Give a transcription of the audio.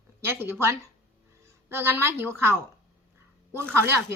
ยายสิริพร เลิกงานมาหิวข้าว อุ่นข้าวแล้ว